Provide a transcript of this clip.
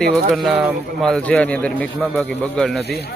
વગરના માલ છે આની અંદર મિક્સમાં, બાકી બગાડ નથી.